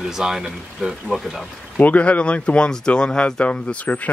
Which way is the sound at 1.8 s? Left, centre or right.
Left.